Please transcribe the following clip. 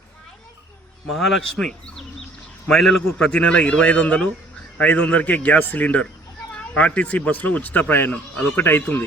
మహాలక్ష్మి మహిళలకు ప్రతి నెల 2500, 500కే gas cylinder, RTC బస్సులో ఉచిత ప్రయాణం, అదొకటి అవుతుంది.